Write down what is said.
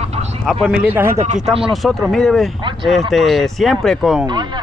Ah, pues mi linda gente, aquí estamos nosotros, mire, ve, siempre con